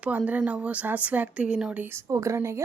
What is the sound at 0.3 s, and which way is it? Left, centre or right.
A woman's voice, centre.